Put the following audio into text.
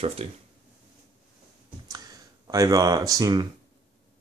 Thrifty. I've seen.